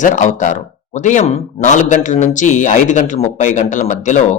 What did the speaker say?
అవుతారు. ఉదయం 4 గంటల నుంచి 5 గంటల 30 గంటల మధ్యలో.